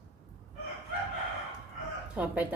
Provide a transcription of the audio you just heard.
ชอบไป